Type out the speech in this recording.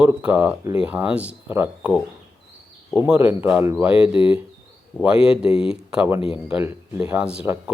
கா லிஹாஸ் ரக்கோ. உமர் என்றால் வயது, வயதை கவனியுங்கள். லிஹாஸ் ரக்கோ.